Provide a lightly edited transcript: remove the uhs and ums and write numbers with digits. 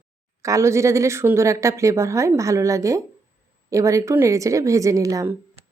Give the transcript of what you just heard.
কালো জিরা দিলে সুন্দর একটা ফ্লেভার হয়, ভালো লাগে। এবার একটু নেড়েচেড়ে ভেজে নিলাম।